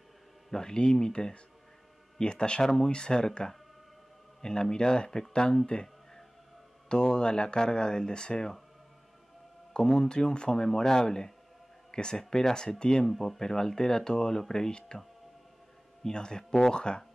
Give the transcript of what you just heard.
los límites y estallar muy cerca, en la mirada expectante, toda la carga del deseo, como un triunfo memorable que se espera hace tiempo pero altera todo lo previsto y nos despoja.